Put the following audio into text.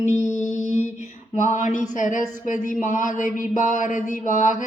Vani Saraswati Madhavi Bharathi.